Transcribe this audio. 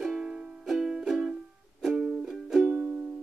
(no speech)